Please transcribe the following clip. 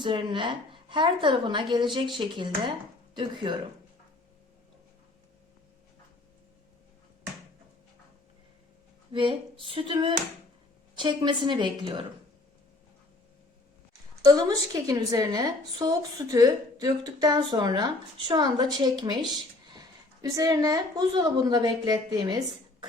Üzerine her tarafına gelecek şekilde döküyorum. Ve sütümü çekmesini bekliyorum. Ilımış kekin üzerine soğuk sütü döktükten sonra şu anda çekmiş. Üzerine buzdolabında beklettiğimiz